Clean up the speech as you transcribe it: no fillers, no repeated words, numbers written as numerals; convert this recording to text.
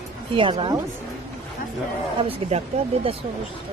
Hier raus. Habe ich gedacht, ja, wird das so.